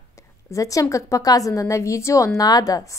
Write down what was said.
Затем, как показано на видео, надо